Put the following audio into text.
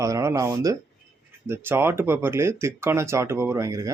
அதனால் நான் வந்து இந்த சார்ட்டு பேப்பர்லேயே திக்கான சார்ட்டு பேப்பர் வாங்கியிருக்கேன்.